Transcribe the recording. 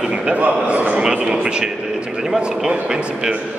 Да, в разумном ключе этим заниматься, то, в принципе,